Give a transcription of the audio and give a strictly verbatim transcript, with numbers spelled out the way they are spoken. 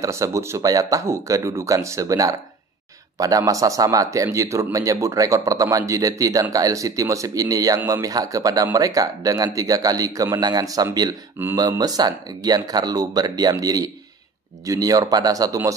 Tersebut supaya tahu kedudukan sebenar. Pada masa sama, T M G turut menyebut rekod pertemuan J D T dan K L City musim ini yang memihak kepada mereka dengan tiga kali kemenangan sambil memesan Giancarlo berdiam diri. Junior pada satu musim.